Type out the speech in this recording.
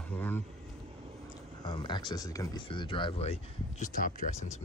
Horn. Access is going to be through the driveway, just top dressing some.